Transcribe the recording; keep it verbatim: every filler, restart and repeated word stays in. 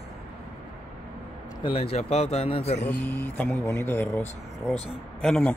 El enchapado también es de rosa. Sí, está muy bonito de rosa. Rosa. Vean nomás.